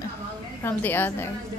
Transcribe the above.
From the other.